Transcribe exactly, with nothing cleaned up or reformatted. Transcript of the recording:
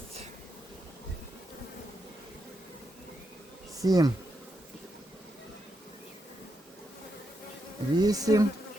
Сім. Вісім.